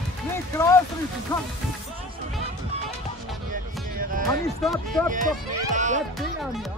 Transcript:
Nicht rausrücken, komm! Ami, stopp, stopp, stopp! Bleib stehen, Ami.